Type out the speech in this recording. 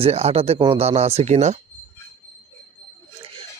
যে আটাতে কোনো দানা আছে কি না।